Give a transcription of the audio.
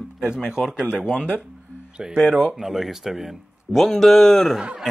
Es mejor que el de Wonder. Sí, pero no lo dijiste bien. Wonder.